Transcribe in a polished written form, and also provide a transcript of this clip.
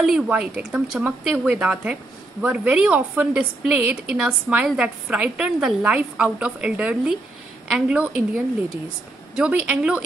White, एकदम चमकते हुए दांत है, were very often displayed in a smile that frightened the life out of elderly Anglo Indian ladies. जो भी एंग्लो